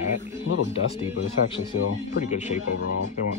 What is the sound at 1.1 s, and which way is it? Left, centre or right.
Speech, left.